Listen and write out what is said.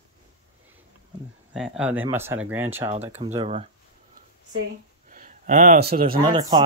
Oh, they must have had a grandchild that comes over. See? Oh, so there's another closet.